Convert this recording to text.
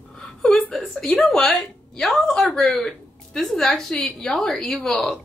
Who is this? You know what? Y'all are rude. This is actually, y'all are evil.